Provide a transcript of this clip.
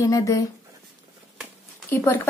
என்னது? இப்போ இருக்க.